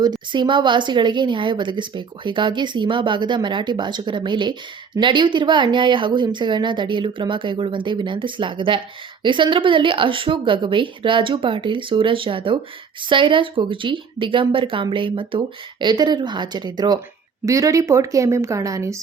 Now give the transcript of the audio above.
ಸೀಮಾವಾಸಿಗಳಿಗೆ ನ್ಯಾಯ ಒದಗಿಸಬೇಕು. ಹೀಗಾಗಿ ಸೀಮಾ ಭಾಗದ ಮರಾಠಿ ಭಾಷಿಕರ ಮೇಲೆ ನಡೆಯುತ್ತಿರುವ ಅನ್ಯಾಯ ಹಾಗೂ ಹಿಂಸೆಗಳನ್ನು ತಡೆಯಲು ಕ್ರಮ ಕೈಗೊಳ್ಳುವಂತೆ ವಿನಂತಿಸಲಾಗಿದೆ. ಈ ಸಂದರ್ಭದಲ್ಲಿ ಅಶೋಕ್ ಗಗವೆ, ರಾಜು ಪಾಟೀಲ್, ಸೂರಜ್ ಜಾಧವ್, ಸೈರಾಜ್ ಕೊಗಜಿ, ದಿಗಂಬರ್ ಕಾಂಬ್ಳೆ ಮತ್ತು ಇತರರು ಹಾಜರಿದ್ದರು. Bureau report, KMM Kannada news.